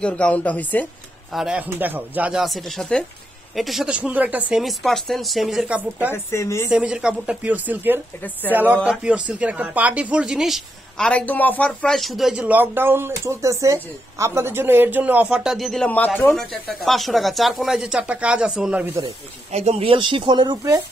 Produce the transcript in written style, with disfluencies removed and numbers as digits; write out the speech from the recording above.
ওর গাউনটা হয়েছে। আর এখন দেখাও যা যা আছে এটার সাথে। এটার সাথে সুন্দর একটা সেমিস পার্সেন্ট, সেমিজের কাপড়টা, সেমিজের কাপড়টা পিওর সিল্কের, সালোয়ারটা পিওর সিল্কের, একটা পার্টিফুল জিনিস। আর একদম অফার প্রাইস, শুধু এই যে লকডাউন চলতেছে আপনাদের জন্য, এর জন্য অফারটা দিয়ে দিলাম মাত্র 500 টাকা। চার কোনায় যে চারটা কাজ আছে ওনার ভিতরে, একদম রিয়েল শিফনের উপরে।